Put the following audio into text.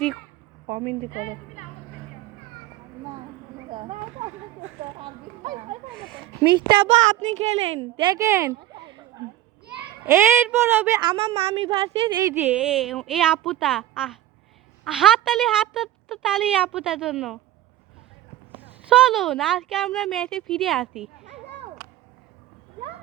Comment করো। Mister আপনি খেলেন, দেখেন। এরপর হবে আমার মামি ভার্সেস এই যে এই আপুটা। হাততালি, হাত তালি আপুটার জন্য। চলুন আজকে আমরা ম্যাচে ফিরে আসি।